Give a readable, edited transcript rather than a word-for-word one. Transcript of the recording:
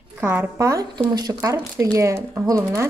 Карпа, тому що карп — це є головна.